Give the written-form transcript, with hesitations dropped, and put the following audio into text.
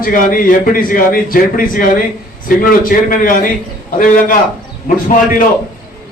కానీ, ఎంపీటీసీ కానీ, జెడ్పీటీసీ కానీ, సింగిల్ చైర్మన్ కానీ, అదేవిధంగా మున్సిపాలిటీలో.